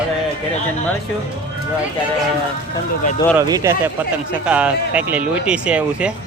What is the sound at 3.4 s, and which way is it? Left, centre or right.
A man's voice, centre.